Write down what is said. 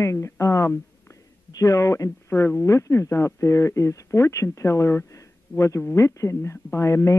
Joe, and for listeners out there, is Fortuneteller was written by a man.